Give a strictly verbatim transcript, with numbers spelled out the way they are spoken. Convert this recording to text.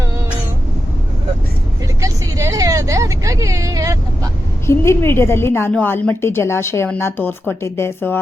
ಹಿಡ್ಕಲ್ ಸೀರೆ ಹೇಳ್ದೆ, ಅದಕ್ಕಾಗಿ ಹೇಳ್ದಪ್ಪ. ಹಿಂದಿನ ವಿಡಿಯೋದಲ್ಲಿ ನಾನು ಆಲ್ಮಟ್ಟಿ ಜಲಾಶಯವನ್ನು ತೋರಿಸ್ಕೊಟ್ಟಿದ್ದೆ. ಸೊ.